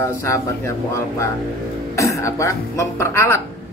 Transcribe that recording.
Sahabatnya Po Alpa memperalat.